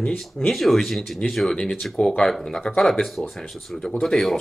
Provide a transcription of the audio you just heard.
21日、22日公開分の中からベストを選出するということでよろ